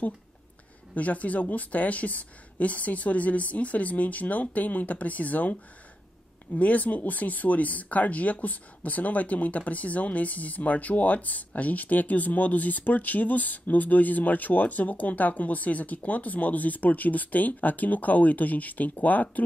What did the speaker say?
Eu já fiz alguns testes. Esses sensores, eles infelizmente não têm muita precisão. Mesmo os sensores cardíacos, você não vai ter muita precisão nesses smartwatches. A gente tem aqui os modos esportivos nos dois smartwatches. Eu vou contar com vocês aqui quantos modos esportivos tem. Aqui no K8 a gente tem 4.